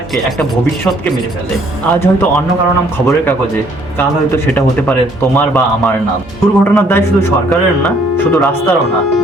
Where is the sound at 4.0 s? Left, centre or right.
Centre.